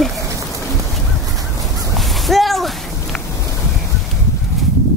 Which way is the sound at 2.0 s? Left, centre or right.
Centre.